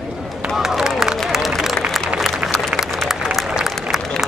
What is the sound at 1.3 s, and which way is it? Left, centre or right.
Applause, centre.